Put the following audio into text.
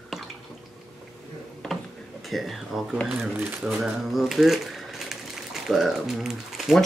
Okay, I'll go ahead and refill that in a little bit. But once